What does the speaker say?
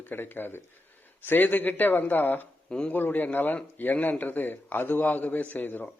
கிடைக்காது. செய்துக்கிட்டே வந்தால் உங்களுடைய நலன் என்னன்றது அதுவாகவே செய்திரும்.